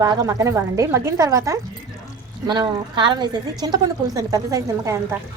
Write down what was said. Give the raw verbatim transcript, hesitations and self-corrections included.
బాగా మగ్గనివ్వాలండి. మగ్గిన తర్వాత మనం కారం వేసేసి చింతపండు పులుసు అండి, పెద్ద సైజు నిమ్మకాయ అంతా.